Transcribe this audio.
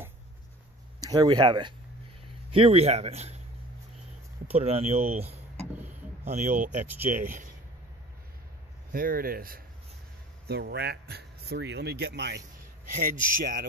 Here we have it. Here we have it. We'll put it on the old XJ. There it is. The Rat 3. Let me get my head shadow.